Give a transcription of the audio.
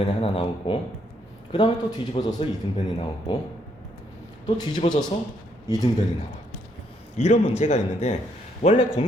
하나 나오고 그 다음에 또 뒤집어져서 이등변이 나오고 또 뒤집어져서 이등변이 나와. 이런 문제가 있는데 원래.